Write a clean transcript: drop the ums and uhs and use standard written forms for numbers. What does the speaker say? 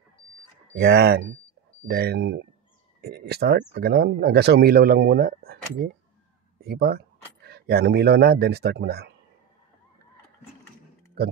Yan. Then, start. Pag ganon. Hanggang sa umilaw lang muna. Sige. Sige pa. Yan, umilaw na. Then start mo na.